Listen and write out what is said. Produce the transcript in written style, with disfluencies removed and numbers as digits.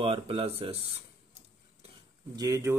R plus S। ये जो।